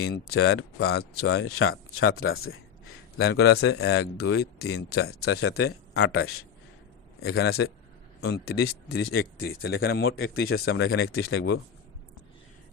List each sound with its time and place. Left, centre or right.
0.1 s speech: left
3.2 s speech: left
5.0 s speech: left
7.2 s speech: left